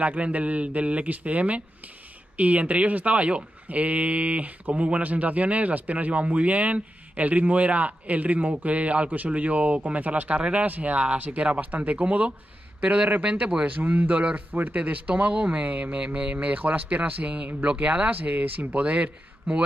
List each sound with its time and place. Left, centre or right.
0.0 s speech: right
13.7 s speech: right
14.8 s speech: right
15.2 s speech: right
18.7 s speech: right